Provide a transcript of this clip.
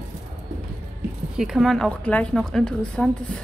Hier kann man auch gleich noch Interessantes